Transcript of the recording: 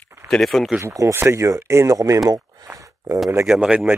Téléphone que je vous conseille énormément. La gamme Redmagic.